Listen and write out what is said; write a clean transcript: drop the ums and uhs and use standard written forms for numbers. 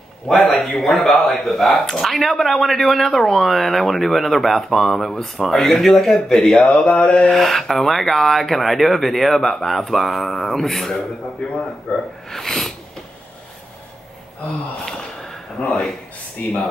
What? Like, you weren't about like the bath bomb. I know, but I want to do another one. I want to do another bath bomb. It was fun. Are you going to do like a video about it? Oh my god, can I do a video about bath bombs? Whatever the fuck you want, bro. Oh, I'm going to like steam up.